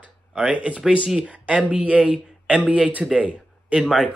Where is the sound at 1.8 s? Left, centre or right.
Right.